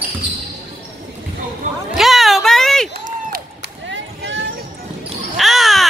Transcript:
Go, baby! Ah!